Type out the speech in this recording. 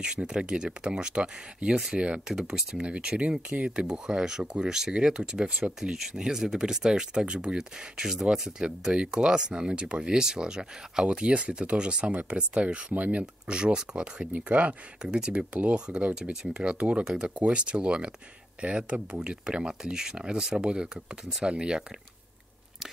Личной трагедии, потому что если ты, допустим, на вечеринке, ты бухаешь и куришь сигареты, у тебя все отлично. Если ты представишь, что так же будет через 20 лет, да и классно, ну типа весело же. А вот если ты то же самое представишь в момент жесткого отходника, когда тебе плохо, когда у тебя температура, когда кости ломят, это будет прям отлично. Это сработает как потенциальный якорь.